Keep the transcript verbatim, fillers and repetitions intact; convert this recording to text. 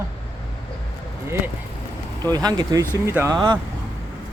예, 또 한 개 더 있습니다.